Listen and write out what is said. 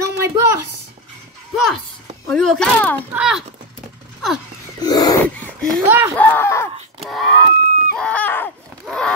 Not my boss! Boss! Are you okay? Ah! Ah! Ah!